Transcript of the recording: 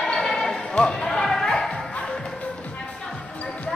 Up.